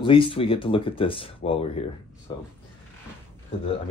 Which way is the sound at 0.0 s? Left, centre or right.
Centre.